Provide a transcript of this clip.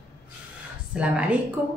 Asalaamu calaykum.